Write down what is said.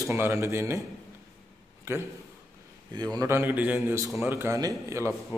చేసుకున్నారండి దీన్ని. ఓకే, ఇది ఉండటానికి డిజైన్ చేసుకున్నారు, కానీ ఇలా.